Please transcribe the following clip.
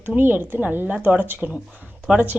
துணி எடுத்து நல்லா தொடச்சிக்கணும். தொடச்சி.